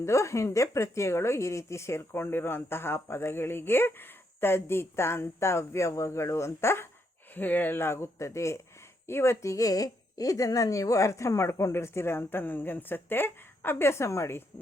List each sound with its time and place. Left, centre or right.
0.0 s a woman's voice: left
7.3 s a woman's voice: left